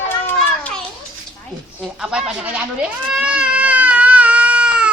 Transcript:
เอาไปปั่นจักรยานดูดิ